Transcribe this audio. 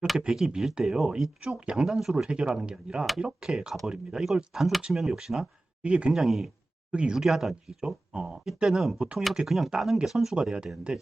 이렇게 백이 밀 때요. 이쪽 양단수를 해결하는 게 아니라 이렇게 가버립니다. 이걸 단수 치면 역시나 이게 굉장히 흑이 유리하다는 얘기죠. 이때는 보통 이렇게 그냥 따는 게 선수가 돼야 되는데.